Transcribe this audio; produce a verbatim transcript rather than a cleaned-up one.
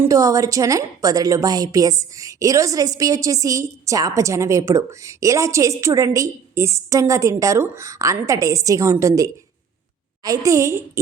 To our channel Podarilo by I P S. ఈరోజు recipe వచ్చేసి చేప జనవేపుడు. ఇలా చేసి చూడండి, ఇష్టంగా తింటారు, అంత టేస్టీగా ఉంటుంది. అయితే.